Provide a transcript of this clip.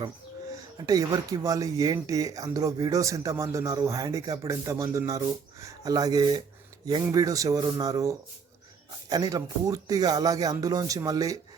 అంటే ఎవరికి ఇవ్వాలి, ఏంటి, అందులో విడోస్ ఎంతమంది ఉన్నారు, హ్యాండిక్యాప్డ్ ఎంతమంది ఉన్నారు, అలాగే యంగ్ విడోస్ ఎవరు ఉన్నారు అని ఇట్లా పూర్తిగా, అలాగే అందులోంచి మళ్ళీ.